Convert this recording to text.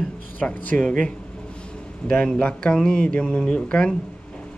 Structure, okey. Dan belakang ni dia menunjukkan.